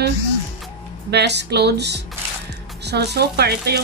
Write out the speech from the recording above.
Best clothes. So far, ito yung